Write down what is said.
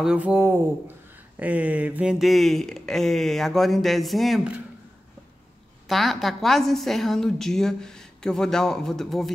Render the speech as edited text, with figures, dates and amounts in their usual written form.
Eu vou vender agora em dezembro, tá? Tá quase encerrando o dia que eu vou